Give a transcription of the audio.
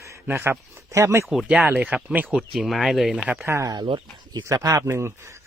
นะครับ แทบไม่ขูดหญ้าเลยครับ ไม่ขูดกิ่งไม้เลยนะครับ ถ้ารถอีกสภาพหนึ่ง